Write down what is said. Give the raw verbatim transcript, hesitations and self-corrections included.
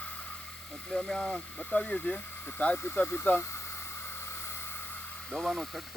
એટલે અમે આ બતાવીએ છીએ કે ચાય પીતા પીતા દવાનો છંટકાવ.